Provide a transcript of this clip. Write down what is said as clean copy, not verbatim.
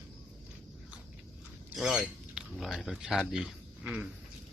อร่อย อร่อยรสชาติดี อืม